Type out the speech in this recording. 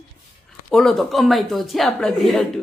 ઓલો તો કમાઈ તો છે આપણા બે.